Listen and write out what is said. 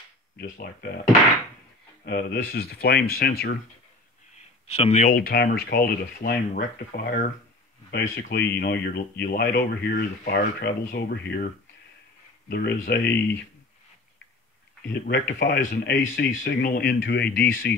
Just like that. This is the flame sensor. Some of the old timers called it a flame rectifier. Basically, you know, you light over here, the fire travels over here. There is it rectifies an AC signal into a DC